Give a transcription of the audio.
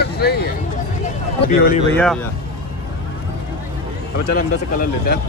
Happy Holi भैया। अब चलो अंदर से कलर लेते हैं।